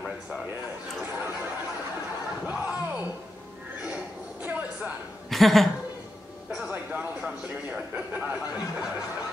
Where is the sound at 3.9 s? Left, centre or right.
Right.